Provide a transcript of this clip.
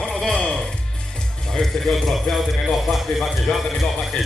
Ronaldão. Vai receber o troféu de melhor parque de vaquejada, melhor vaquejada.